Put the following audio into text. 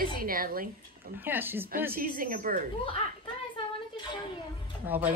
Busy, Natalie. Yeah, she's busy. I'm teasing a bird. Well, guys, I wanted to show you. Well, if I